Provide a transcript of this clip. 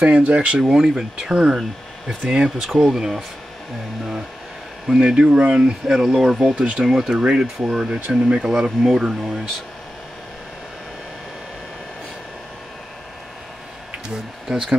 Fans actually won't even turn if the amp is cold enough, and when they do run at a lower voltage than what they're rated for, they tend to make a lot of motor noise. But that's kind